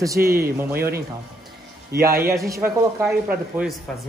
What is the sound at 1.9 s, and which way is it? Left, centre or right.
Speech, right.